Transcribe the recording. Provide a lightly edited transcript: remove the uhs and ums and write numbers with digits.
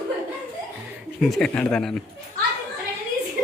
Janardhan.